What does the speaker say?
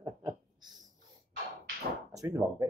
That's in the wrong bit.